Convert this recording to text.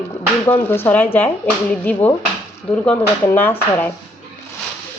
দুর্গন্ধ ছড়ায় যায়, এগুলি দিব, দুর্গন্ধ যাতে না ছড়ায়।